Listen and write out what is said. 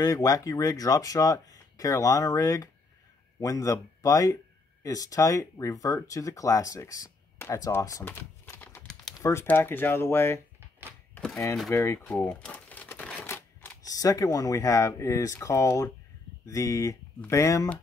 Rig, Wacky Rig, Dropshot, Carolina Rig. When the bite is tight, revert to the classics. That's awesome. First package out of the way, and very cool. Second one we have is called the Bam.